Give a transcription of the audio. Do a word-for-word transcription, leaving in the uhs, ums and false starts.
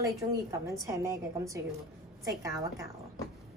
你中意咁樣斜孭嘅，咁就要即係校一校咯。